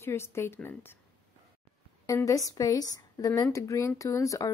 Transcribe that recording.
Your statement. In this space, the mint green tones are